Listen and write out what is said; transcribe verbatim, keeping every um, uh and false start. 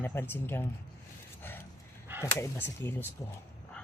Napansin kang kakaiba sa kilos ko.